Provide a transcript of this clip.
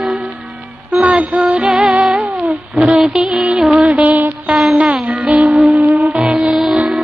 മധുര സ്മൃതിയുടെ തണലിങ്കൽ.